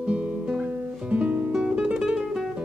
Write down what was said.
(no speech)